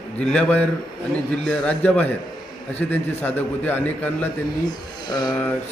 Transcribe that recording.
जिल्ह्याबाहेर आणि राज्याबाहेर असे त्यांचे साधक होते. अनेकांना त्यांनी.